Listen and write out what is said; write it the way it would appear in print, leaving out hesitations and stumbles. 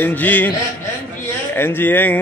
NG, NGN.